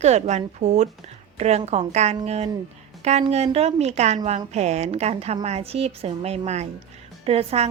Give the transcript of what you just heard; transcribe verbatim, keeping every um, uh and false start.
เกิดวันพุธ เรื่องของการเงิน การเงินเริ่มมีการวางแผนการทำอาชีพเสริมใหม่ๆ เพื่อสร้าง